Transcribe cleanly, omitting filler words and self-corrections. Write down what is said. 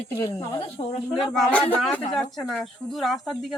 আমাদের সৌরভ বাবা দাঁড়াতে যাচ্ছে না, শুধু রাস্তার দিকে।